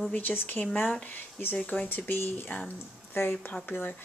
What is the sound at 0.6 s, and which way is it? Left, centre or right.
Speech, left.